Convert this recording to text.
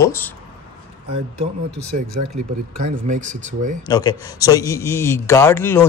Holes? I don't know what to say exactly, but it kind of makes its way. Okay, so ఈ గాడిలో.